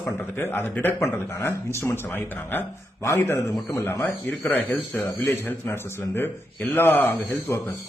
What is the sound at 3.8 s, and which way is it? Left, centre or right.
A man's voice, left.